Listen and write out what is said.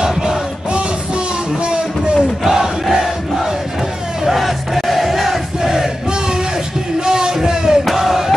AASU long live! No ST, no rest!